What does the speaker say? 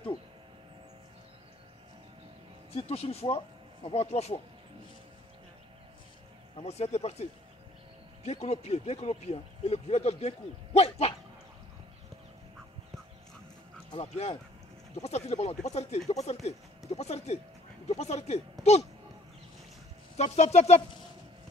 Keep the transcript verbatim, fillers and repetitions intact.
Tout. S'il touche une fois, on va en trois fois. Amos est parti. Bien collé au pied, bien collé au pied. Hein. Et le village doit être bien court. Ouais, pas. Voilà, bien. Il ne doit pas s'arrêter le ballon, il ne doit pas s'arrêter, il ne doit pas s'arrêter, il ne doit pas s'arrêter, il ne doit pas s'arrêter. Tourne. Stop, stop, stop, stop.